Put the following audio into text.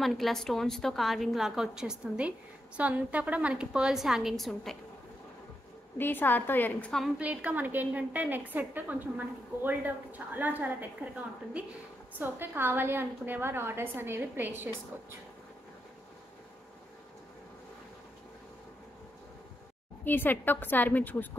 మనకి ఇలా స్టోన్స్తో కార్వింగ్ లాగా వచ్చేస్తుంది. సో అంతా కూడా మనకి పర్ల్స్ హ్యాంగింగ్స్ ఉంటాయి. These are the ear rings. కంప్లీట్గా మనకి ఏంటంటే నెక్ సెట్ కొంచెం మనకి గోల్డ్ చాలా చాలా దగ్గరగా ఉంటుంది. సో ఓకే, కావాలి అనుకునేవారు ఆర్డర్స్ అనేవి ప్లేస్ చేసుకోవచ్చు. ఈ సెట్ ఒకసారి మీరు చూసుకో.